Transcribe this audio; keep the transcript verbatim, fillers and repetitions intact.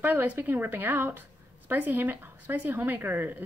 By the way, speaking of ripping out, Spicy, Home- Spicy Homemaker.